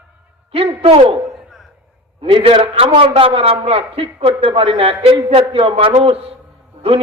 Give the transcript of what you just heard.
কিন্তু নিজের আমলটা আবার আমরা ঠিক করতে পারি না। এই জাতীয় মানুষ।